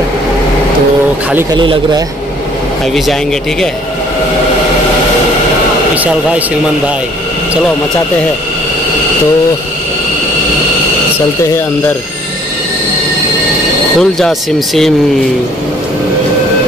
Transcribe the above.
तो खाली खाली लग रहा है, अभी जाएंगे, ठीक है। विशाल भाई, श्रीमन भाई, चलो मचाते हैं। तो चलते हैं अंदर। खुल जा सिम सिम।